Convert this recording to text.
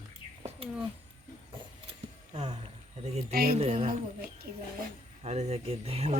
হ্যাঁ, এটা কি দিয়ে না? আরে যে কে।